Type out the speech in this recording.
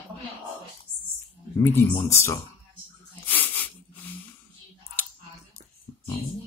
Mini-Monster.